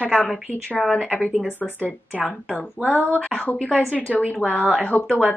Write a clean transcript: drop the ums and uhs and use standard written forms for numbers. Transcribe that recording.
Check out my Patreon. Everything is listed down below. I hope you guys are doing well. I hope the weather